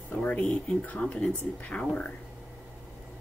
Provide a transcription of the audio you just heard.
Authority and confidence and power.